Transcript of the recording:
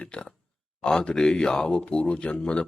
ಆದರೆ ಯಾವ ಪೂರ್ವಜನ್ಮದ.